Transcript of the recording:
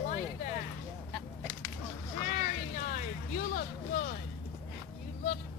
Like that. Very nice. You look good. You look